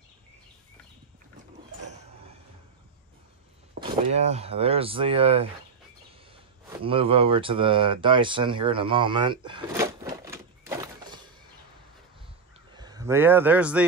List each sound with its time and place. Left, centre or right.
3.8 s speech: right
12.7 s speech: centre